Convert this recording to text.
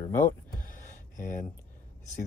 Remote, and you see.